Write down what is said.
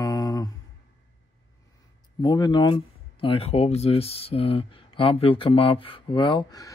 Moving on, I hope this amp will come up well.